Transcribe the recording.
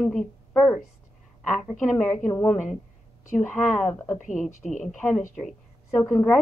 The first African American woman to have a PhD in chemistry. So congratulations.